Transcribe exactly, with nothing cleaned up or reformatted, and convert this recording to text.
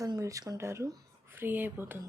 పీల్చుకుంటారు, free అయిపోతుంది.